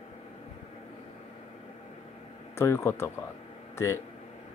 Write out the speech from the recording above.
ということがあって。